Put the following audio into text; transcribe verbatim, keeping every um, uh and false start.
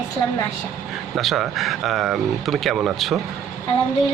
ইসলাম নাশা। নাশা, আম, তুমি কেমন আছো? আলহামদুলিল্লাহ।